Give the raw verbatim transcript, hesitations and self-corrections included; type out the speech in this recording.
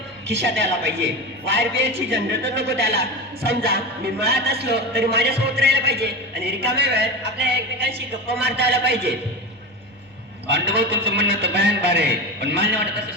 खिशात यायला पाहिजे. वायर बिअरची झंझट नको त्याला. समजा मी मळ्यात असलो तरी माझ्यासोबत राहायला पाहिजे आणि रिकाम्या वेळेत आपल्या एकमेकांशी गप्पा मारता आला पाहिजे. पांडुभाऊ, तुमचं म्हणणं तर भयान भारी आहे, पण मला वाटत असं.